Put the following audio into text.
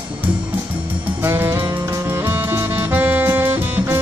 (no speech)